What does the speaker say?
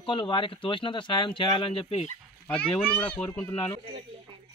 వారికి తోచినంత సాయం చేయాలని చెప్పి ఆ దేవుణ్ణి కూడా కోరుకుంటున్నాను.